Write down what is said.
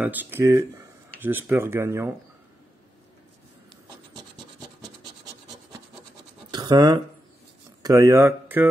Un ticket, j'espère gagnant. Train, kayak.